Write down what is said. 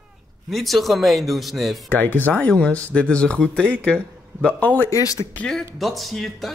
Niet zo gemeen doen, Snif. Kijk eens aan, jongens. Dit is een goed teken. De allereerste keer dat ze hier thuis.